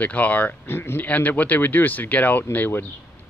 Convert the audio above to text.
The car, and what they would do is they'd get out and they would